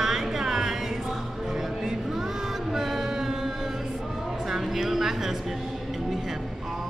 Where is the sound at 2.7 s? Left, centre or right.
Centre.